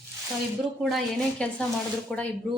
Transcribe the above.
So ಇಬ್ಬರು ಕೂಡ ಏನೇ ಕೆಲಸ ಮಾಡಿದ್ರು ಕೂಡ ಇಬ್ಬರು.